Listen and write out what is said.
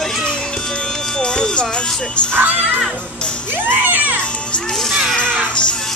2, 3, 4, 5, 6. Yeah!